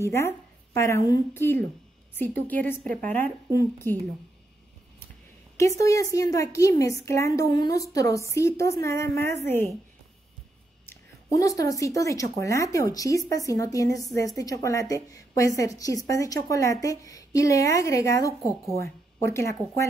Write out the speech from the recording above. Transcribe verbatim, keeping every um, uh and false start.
Para un kilo, si tú quieres preparar un kilo. ¿Qué estoy haciendo aquí? Mezclando unos trocitos nada más de, unos trocitos de chocolate o chispas. Si no tienes de este chocolate, puede ser chispas de chocolate. Y le he agregado cocoa, porque la cocoa